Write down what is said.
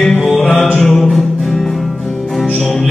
Coraggio. Son.